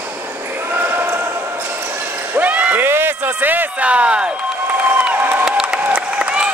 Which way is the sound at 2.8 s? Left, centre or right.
Right.